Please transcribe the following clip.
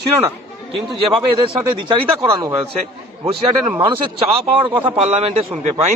ছিল না, কিন্তু যেভাবে এদের সাথে দ্বিচারিতা করানো হয়েছে, বসিরহাটের মানুষের চা পাওয়ার কথা পার্লামেন্টে শুনতে পাইনি।